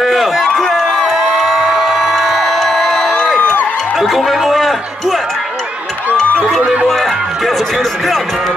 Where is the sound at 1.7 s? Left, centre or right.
Centre.